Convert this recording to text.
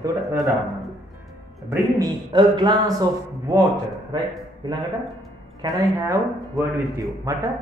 එතකොට a දාන්න. Bring me a glass of water, right? ඊළඟට can I have word with you? මට.